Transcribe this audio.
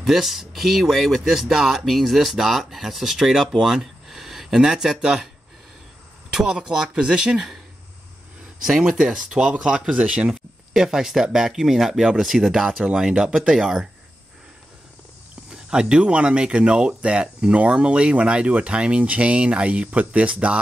This keyway with this dot means this dot. That's the straight up one. And that's at the 12 o'clock position. Same with this, 12 o'clock position. If I step back, you may not be able to see the dots are lined up, but they are. I do want to make a note that normally when I do a timing chain, I put this dot.